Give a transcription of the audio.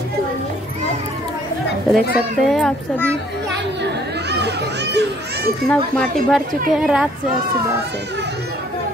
तो देख सकते हैं आप सभी, इतना माटी भर चुके हैं रात से और सुबह से।